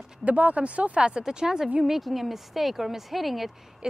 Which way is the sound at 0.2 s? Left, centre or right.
Right.